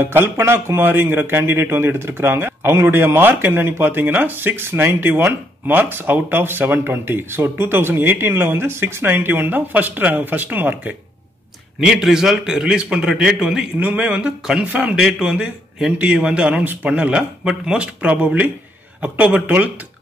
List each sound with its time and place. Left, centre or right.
0.0 s speech: right
11.8 s a man's voice: centre
13.7 s speech: right
15.0 s a man's voice: centre